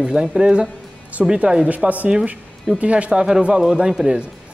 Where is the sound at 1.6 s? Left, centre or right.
Right.